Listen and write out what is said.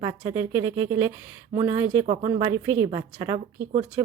বাচ্চাদেরকে রেখে গেলে মনে হয় যে কখন বাড়ি ফিরি, বাচ্চারা কী করছে।